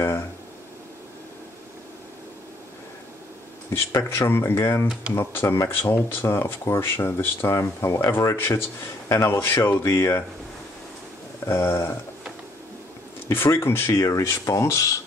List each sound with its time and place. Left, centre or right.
3.7 s speech: left
11.4 s speech: left
13.3 s speech: left
13.9 s speech: left